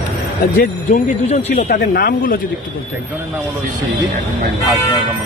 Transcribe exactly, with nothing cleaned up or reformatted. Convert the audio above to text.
যে জঙ্গি দুজন ছিল তাদের নামগুলো যদি একটু বলতেন। একজনের নাম হলো সিদ্দিক, আরেকজনের নাম।